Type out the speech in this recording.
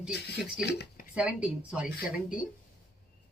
16, 17, sorry, 17.